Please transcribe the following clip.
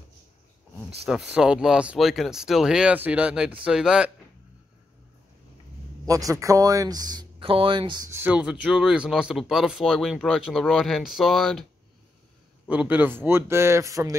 Stuff sold last week and it's still here, so you don't need to see that. Lots of coins, silver jewellery. There's a nice little butterfly wing brooch on the right-hand side. A little bit of wood there from the